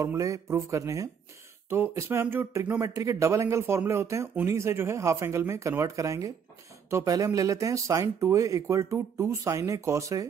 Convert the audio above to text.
फॉर्मूले प्रूव करने हैं। तो इसमें हम जो ट्रिग्नोमेट्री के डबल एंगल फॉर्मूले होते हैं उन्हीं से जो है हाफ एंगल में कन्वर्ट कराएंगे। तो पहले हम ले लेते हैं sine 2A equal to 2 sine A cos A।